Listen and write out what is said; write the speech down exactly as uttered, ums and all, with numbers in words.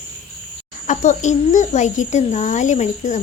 അപ്പോൾ ഇന്ന് വൈകിട്ട് നാല് മണിക്ക്.